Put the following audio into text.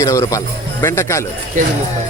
20 రూపాయలు. బెండకాయలు కేజీ 30.